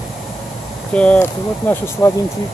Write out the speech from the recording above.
Так, вот наши сладенькие.